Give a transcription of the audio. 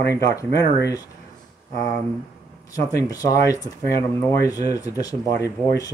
Documentaries, something besides the phantom noises, the disembodied voices.